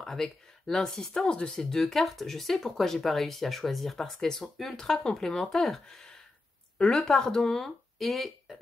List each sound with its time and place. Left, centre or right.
0.0 s speech: centre
1.2 s speech: left
1.5 s speech: centre
6.8 s speech: left
8.0 s speech: centre